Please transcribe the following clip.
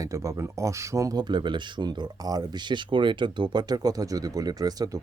নিতে পারবেন, অসম্ভব লেভেলের সুন্দর। আর বিশেষ করে এটা দোপাট্টার কথা যদি বলি, ড্রেসটা।